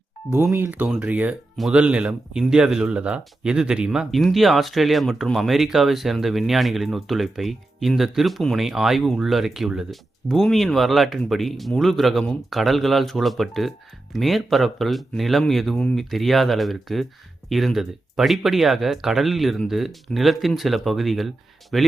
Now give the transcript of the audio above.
பூமியில் தோன்றிய முதல் நிலம் இந்தியாவில் உள்ளதா? எது தெரியுமா? இந்தியா, ஆஸ்திரேலியா மற்றும் அமெரிக்காவை சேர்ந்த விஞ்ஞானிகளின் ஒத்துழைப்பை இந்த திருப்புமுனை ஆய்வு உள்ளடக்கியுள்ளது. பூமியின் வரலாற்றின்படி முழு கிரகமும் கடல்களால் சூழப்பட்டு மேற்பரப்பில் நிலம் எதுவும் தெரியாத அளவிற்கு இருந்தது. படிப்படியாக கடலில் இருந்து நிலத்தின் சில பகுதிகள்